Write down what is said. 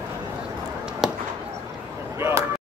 There we go.